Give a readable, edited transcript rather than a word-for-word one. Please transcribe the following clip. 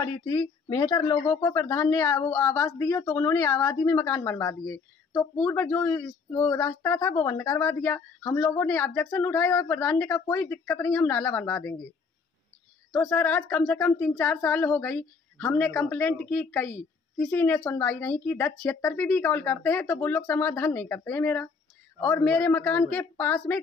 पड़ी थी, मेहतर लोगों को प्रधान ने वो आवास दिए तो उन्होंने आबादी में मकान बनवा दिए, तो पूर्व जो वो रास्ता था वो बंद करवा दिया। हम लोगों ने ऑब्जेक्शन उठाया और प्रधान ने कहा कोई दिक्कत नहीं, हम नाला बनवा देंगे। तो सर आज कम से कम 3-4 साल हो गई, हमने कंप्लेंट की, कई किसी ने सुनवाई नहीं की। 1076 पे भी कॉल करते हैं तो वो लोग समाधान नहीं करते हैं मेरा। और मेरे मकान के पास में।